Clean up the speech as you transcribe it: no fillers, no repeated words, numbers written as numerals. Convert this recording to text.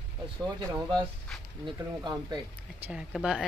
बस सोच रहा हूँ, बस निकलूँ काम पे। अच्छा।